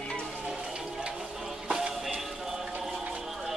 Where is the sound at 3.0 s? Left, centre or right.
Centre.